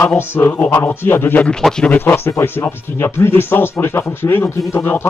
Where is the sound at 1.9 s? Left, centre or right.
Left.